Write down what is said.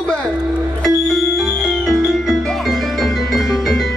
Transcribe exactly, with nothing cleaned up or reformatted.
Band.